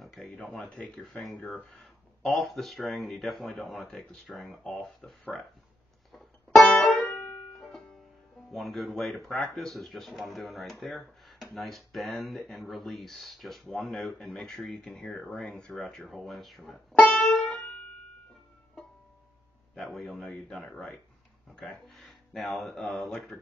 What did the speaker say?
Okay, you don't want to take your finger off the string, and you definitely don't want to take the string off the fret. One good way to practice is just what I'm doing right there. Nice bend and release, just one note, and make sure you can hear it ring throughout your whole instrument. That way you'll know you've done it right. Okay. Now, electric